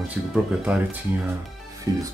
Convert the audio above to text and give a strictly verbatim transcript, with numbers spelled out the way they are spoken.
O antigo proprietário tinha filhos.